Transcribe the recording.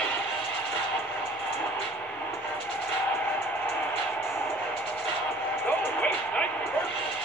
No, wait, nice reversal.